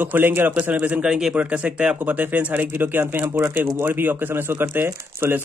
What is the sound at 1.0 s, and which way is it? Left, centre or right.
Speech, centre.